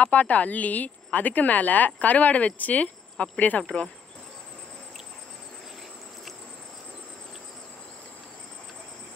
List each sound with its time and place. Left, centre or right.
0.0 s a woman's voice: left